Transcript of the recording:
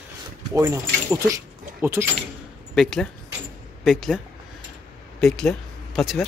Oynama. Otur. Otur. Bekle. Bekle. Bekle. Pati ver.